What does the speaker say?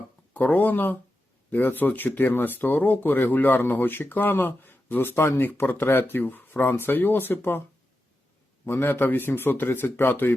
Корона 914 року регулярного чекана з останніх портретів Франца Йосипа. Монета 835.